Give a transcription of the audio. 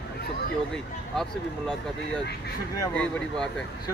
हम सबकी हो गई, आपसे भी मुलाकात हुई, यही बड़ी बात है।